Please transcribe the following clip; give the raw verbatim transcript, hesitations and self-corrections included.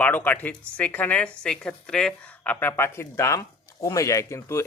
বারো কাঠি, সেখানে সেক্ষেত্রে আপনার পাখির দাম কমে যায়। কিন্তু।